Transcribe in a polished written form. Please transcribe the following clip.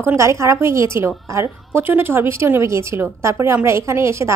তখন গাড়ি খারাপ হয়ে গিয়েছিল আর প্রচণ্ড ঝড় বৃষ্টিও নেমে গিয়েছিল। তারপরে আমরা এখানে এসে।